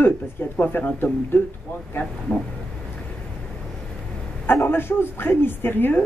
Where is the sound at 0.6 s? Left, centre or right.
Left.